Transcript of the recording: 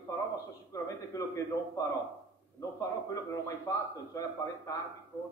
Farò, ma so sicuramente quello che non farò. Non farò quello che non ho mai fatto, cioè apparentarmi con